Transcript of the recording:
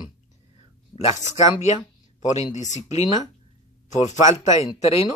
Las cambia por indisciplina, por falta de entreno.